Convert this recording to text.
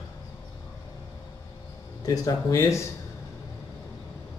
Testar com esse.